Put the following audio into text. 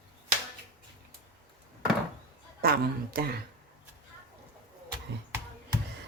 ตำจ้า